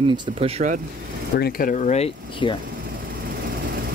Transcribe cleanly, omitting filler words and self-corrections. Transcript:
Needs the push rod. We're going to cut it right here.